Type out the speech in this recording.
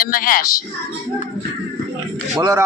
Mahesh. બોલો.